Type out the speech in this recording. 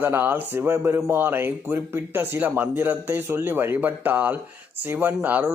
அதனால் சிவபெருமானை குறிப்பிட்ட சில மந்திரத்தை சொல்லி வழிபட்டால் சிவன் அருள்.